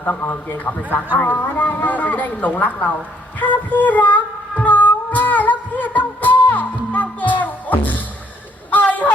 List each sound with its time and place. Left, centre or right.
0.2 s a man's voice: left
3.4 s music: left
8.7 s a sound: left